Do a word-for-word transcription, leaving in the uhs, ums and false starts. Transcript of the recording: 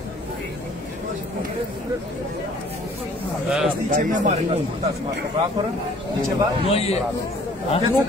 Știi ce mai mare, ascultați-mă, asta vă apără? De ceva? Noi... Nu.